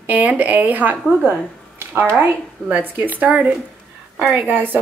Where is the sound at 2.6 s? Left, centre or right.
Right.